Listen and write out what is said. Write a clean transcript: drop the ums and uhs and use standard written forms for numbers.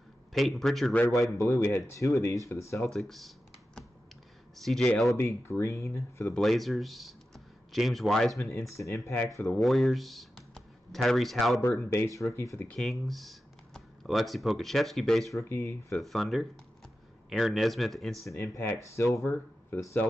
Payton Pritchard, red, white, and blue. We had two of these for the Celtics. CJ Elleby, green for the Blazers. James Wiseman, instant impact for the Warriors. Tyrese Haliburton, base rookie for the Kings. Alexei Pokusevski, base rookie for the Thunder. Aaron Nesmith, instant impact silver for the Celtics.